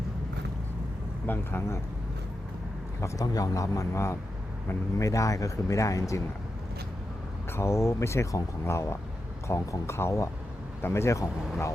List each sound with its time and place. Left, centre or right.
1.3 s speech: left
3.0 s speech: left
7.5 s speech: left